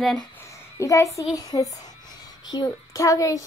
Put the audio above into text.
Then you guys see this Calgary.